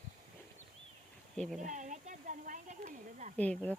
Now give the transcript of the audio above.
हे बघा, हे बघा.